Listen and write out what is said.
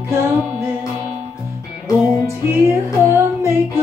Coming, won't hear her make.